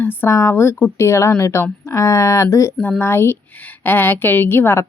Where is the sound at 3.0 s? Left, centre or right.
Left.